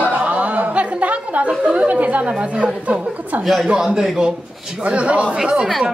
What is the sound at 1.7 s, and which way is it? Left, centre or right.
A woman's voice, right.